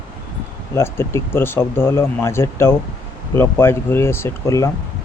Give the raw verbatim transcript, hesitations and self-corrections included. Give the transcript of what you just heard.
লাস্টে টিক করে শব্দ হলো। মাঝেরটাও ক্লকওয়াইজ ঘুরিয়ে সেট করলাম।